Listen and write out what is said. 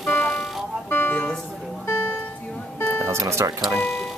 I was going to start cutting.